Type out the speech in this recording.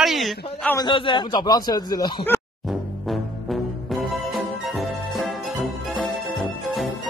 里？啊，我们车子？我们找不到车子了。